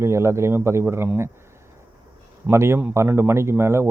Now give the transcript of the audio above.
எல்லாத்துலேயுமே பதிவிடுறோங்க. மதியம் 12 மணிக்கு மேலே.